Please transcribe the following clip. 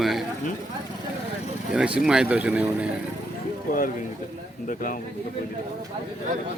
எனக்கு சிம் வாங்கி தர சொன்னேன் உடனே. சூப்பராக இருக்குங்க இந்த கிராமம், இந்த பகுதியில்.